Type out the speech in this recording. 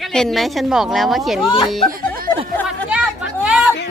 เห็นไหมฉันบอกแล้วว่าเขียนดีๆ